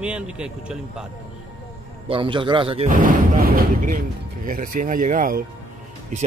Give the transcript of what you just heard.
Y que escuchó el impacto. Bueno, muchas gracias. Aquí está el Green, que recién ha llegado y se